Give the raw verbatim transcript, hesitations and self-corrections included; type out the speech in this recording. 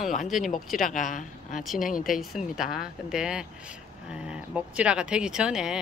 완전히 목질화가 진행이 돼 있습니다. 근데 목질화가 되기 전에.